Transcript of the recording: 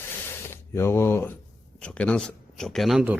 요거 쫓겨난.